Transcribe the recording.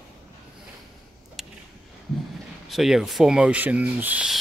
So yeah, 4Motions.